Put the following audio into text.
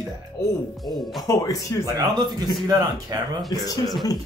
That. Oh, excuse me. Like, I don't know if you can see that on camera. Excuse me.